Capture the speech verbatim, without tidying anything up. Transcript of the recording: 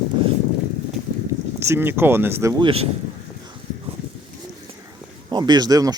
Цим нікого не здивуєш. Ну, більш дивно,